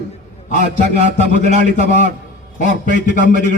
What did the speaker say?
ആ ചങ്ങാത്ത മുതലാളിത്തമാണ് കോർപ്പറേറ്റ് കമ്പനികൾ.